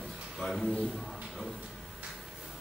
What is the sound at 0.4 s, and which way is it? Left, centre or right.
Speech, centre.